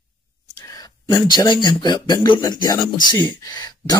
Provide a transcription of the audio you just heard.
ನನಗೆ ಚೆನ್ನಾಗಿ ಜ್ಞಾಪಕ, ಬೆಂಗಳೂರಿನಲ್ಲಿ ಧ್ಯಾನ ಮುಗಿಸಿ.